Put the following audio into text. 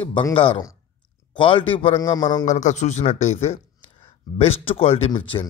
బంగారం క్వాలిటీ పరంగా మనం కనుక చూసినట్టయితే బెస్ట్ క్వాలిటీ మిర్చి అండి.